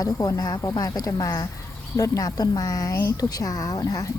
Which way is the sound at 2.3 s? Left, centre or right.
Left.